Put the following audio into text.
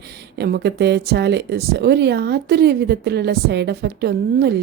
നമുക്ക് തേച്ചാൽ ഒരു യാതൊരു വിധത്തിലുള്ള സൈഡ് എഫക്റ്റ് ഒന്നുമില്ല.